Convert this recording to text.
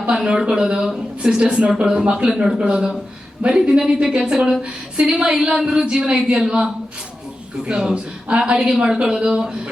ಅಪ್ಪ ನೋಡ್ಕೊಳ್ಳೋದು, ಸಿಸ್ಟರ್ಸ್ ನೋಡ್ಕೊಳ್ಳೋದು, ಮಕ್ಳನ್ನ ನೋಡ್ಕೊಳ್ಳೋದು, ಬರೀ ದಿನನಿತ್ಯ ಕೆಲಸಗಳು. ಸಿನಿಮಾ ಇಲ್ಲ ಅಂದ್ರೂ ಜೀವನ ಇದೆಯಲ್ವಾ? Cooking also. ಅಡಿಗೆ ಮಾಡ್ಕೊಳ್ಳೋದು.